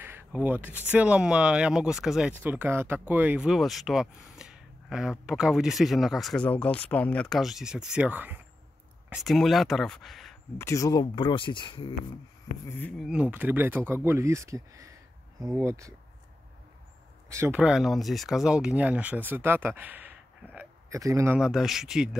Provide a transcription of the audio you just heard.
Вот. В целом я могу сказать только такой вывод, что пока вы действительно, как сказал Голдспан, не откажетесь от всех стимуляторов, тяжело бросить, ну, употреблять алкоголь, виски. Вот. Все правильно он здесь сказал, гениальнейшая цитата. Это именно надо ощутить, да.